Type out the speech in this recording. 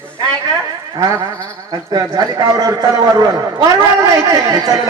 काय ग? हा, आणि झाली का आवरावर? चला वारुळाला. वारुळाला जायचंय. चला.